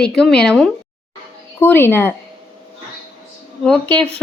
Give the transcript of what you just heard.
எனவும் கூறினர். ஓகே.